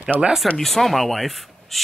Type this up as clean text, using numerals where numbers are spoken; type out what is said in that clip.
Now, last time you saw my wife,